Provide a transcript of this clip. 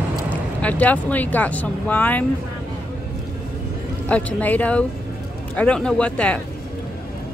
I definitely got some lime, a tomato. I don't know what that